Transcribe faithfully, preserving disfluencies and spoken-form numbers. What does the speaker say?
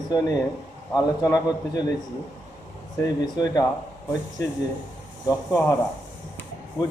বিষয় নিয়ে আলোচনা করতে চলেছি, সেই বিষয়টা হচ্ছে যে দশহরা।